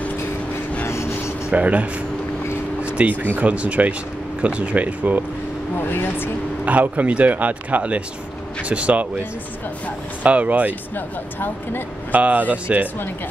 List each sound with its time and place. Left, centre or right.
0.8 s vehicle: left
1.5 s speech: right
2.8 s a sound: right
3.1 s speech: right
5.8 s speech: left
6.6 s speech: right
10.2 s speech: right
11.0 s speech: left
12.1 s speech: right